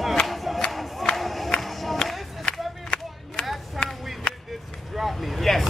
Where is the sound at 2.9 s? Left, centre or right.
Left.